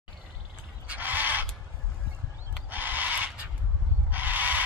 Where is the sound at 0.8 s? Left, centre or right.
Right.